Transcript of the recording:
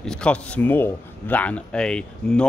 It costs more than a